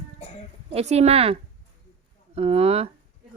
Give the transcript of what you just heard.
FC มา อ๋อ